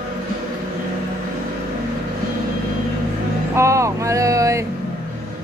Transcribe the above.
ออกมาเลย